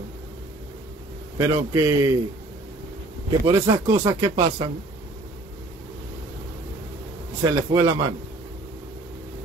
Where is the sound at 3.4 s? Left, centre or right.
Centre.